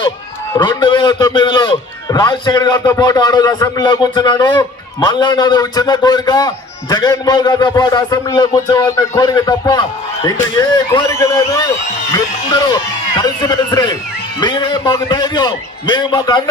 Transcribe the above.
2009లో రాజశేఖర్ గారితో పాటు ఆ రోజు అసెంబ్లీలో కూర్చున్నాను. మళ్ళా నాది ఒక చిన్న కోరిక, జగన్మోహన్ గారితో పాటు అసెంబ్లీలో కూర్చోవాలనే కోరిక తప్ప ఇంకా ఏ కోరిక లేదు. మీరందరూ కలిసిమెలిసి మీరే మాకు ధైర్యం, మేము మాకు అండ.